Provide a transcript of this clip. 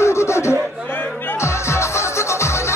Ko tàccu.